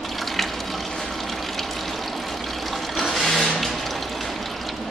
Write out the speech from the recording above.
(no speech)